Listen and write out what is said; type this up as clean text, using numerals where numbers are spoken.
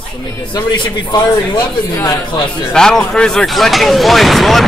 Somebody should be firing weapons in that cluster. Battle cruiser collecting points. Will it